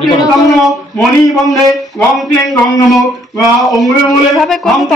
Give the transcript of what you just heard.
নমো মণিবন্ধে গং ক্লিং গং নমো অঙ্গুলে মূলে। এভাবে করলে।